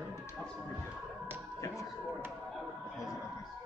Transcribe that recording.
Capture.